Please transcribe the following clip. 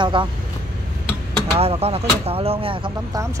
Bà con. Rồi bà con nào có nhu cầu luôn nha, 088.